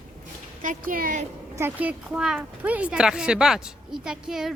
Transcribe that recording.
Takie kłapy i takie, Strach się bać. I takie.